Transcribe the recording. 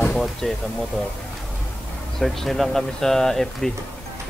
Kotse, sa motor. Search nyo lang kami sa FB.